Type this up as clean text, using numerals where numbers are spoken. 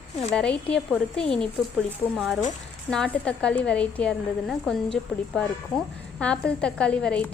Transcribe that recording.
வெரைட்டியை பொறுத்து இனிப்பு புளிப்பு மாறும். நாட்டு தக்காளி வெரைட்டியாக இருந்ததுன்னா கொஞ்சம் புளிப்பாக இருக்கும். ஆப்பிள் தக்காளி வெரைட்டி.